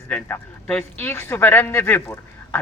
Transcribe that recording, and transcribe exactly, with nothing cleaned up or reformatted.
Prezydenta. To jest ich suwerenny wybór.